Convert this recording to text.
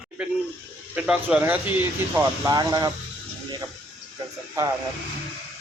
เป็นบางส่วนนะครับที่ถอดล้างนะครับนี่ครับเครื่องซักผ้านะครับ